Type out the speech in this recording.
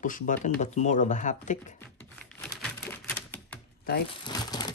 Push button, but more of a haptic type.